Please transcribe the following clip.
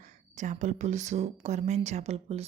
చేపల పులుసు, కొరమేను చేపల పులుసు.